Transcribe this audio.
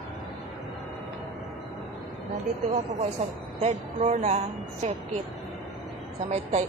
Nandito ako guys sa third floor ng circuit sa may.